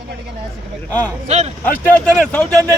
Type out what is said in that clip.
ಅಷ್ಟೇ ತಾನೆ ಸೌಜನ್ಯ.